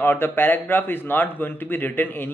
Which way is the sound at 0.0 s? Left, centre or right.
Left.